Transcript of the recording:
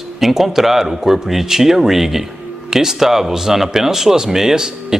Encontraram o corpo de Tia Rigg, que estava usando apenas suas meias e